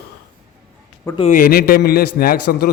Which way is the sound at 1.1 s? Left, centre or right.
Left.